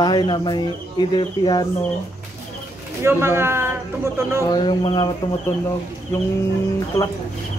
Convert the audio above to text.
Bahay na may either piano, Yung mga tumutunog. O yung mga tumutunog, yung clock.